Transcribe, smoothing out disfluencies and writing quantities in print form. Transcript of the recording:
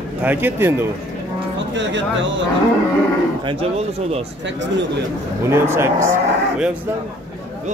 Qayerga ketdi endi u? Sotga ketdi. Qancha bo'ldi savdosi? 8 million qilyapti. Buni ham 8. Bu ham sizdanmi?